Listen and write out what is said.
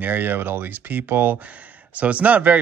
area with all these people. So it's not very